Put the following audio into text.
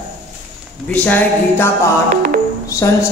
विषय गीता पाठ।